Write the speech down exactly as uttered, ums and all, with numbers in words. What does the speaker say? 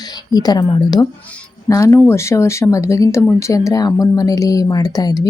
ಈ ಥರ ಮಾಡೋದು. ನಾನು ವರ್ಷ ವರ್ಷ ಮದುವೆಗಿಂತ ಮುಂಚೆ ಅಂದರೆ ಅಮ್ಮನ ಮನೇಲಿ ಮಾಡ್ತಾಯಿದ್ವಿ.